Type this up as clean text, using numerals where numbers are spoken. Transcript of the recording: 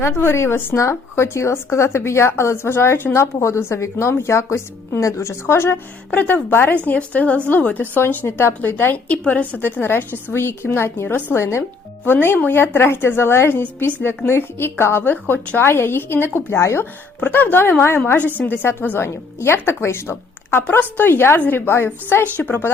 На дворі весна, хотіла сказати б я, але зважаючи на погоду за вікном, якось не дуже схоже. Проте в березні я встигла зловити сонячний теплий день і пересадити нарешті свої кімнатні рослини. Вони моя третя залежність після книг і кави, хоча я їх і не купляю, проте в домі маю майже 70 вазонів. Як так вийшло? А просто я згрібаю все, що пропадає.